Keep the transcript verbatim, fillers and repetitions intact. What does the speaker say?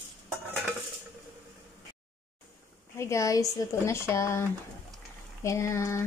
Hi guys, luto na siya. Yan na.